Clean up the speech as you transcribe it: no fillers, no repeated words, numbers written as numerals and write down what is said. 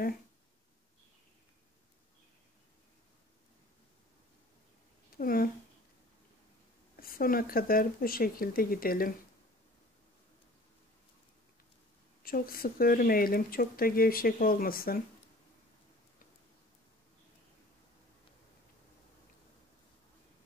Bunu sona kadar bu şekilde gidelim. Çok sık örmeyelim, çok da gevşek olmasın.